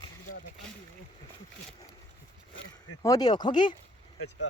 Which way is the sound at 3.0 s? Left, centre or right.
Centre.